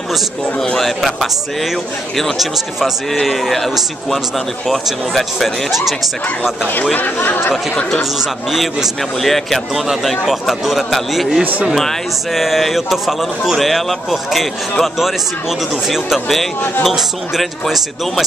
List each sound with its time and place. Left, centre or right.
0.7 s a man's voice: centre
6.8 s speech: left
7.2 s speech: left
8.0 s a man's voice: centre
9.8 s a man's voice: centre